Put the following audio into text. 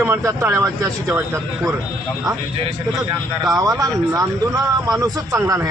म्हणतात टाळ्या वाजत्या, शिट्या वाजतात पोरं. हा? त्याचं गावाला नांदून माणूसच चांगला नाही.